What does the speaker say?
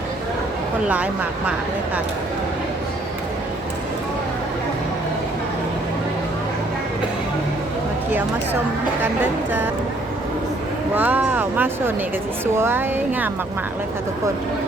คนหลายมากๆเลยค่ะ มาเที่ยวมาชมกันเด้อจ้า ว้าว มาโซนนี้ก็สิสวยงามมากๆเลยค่ะทุกคน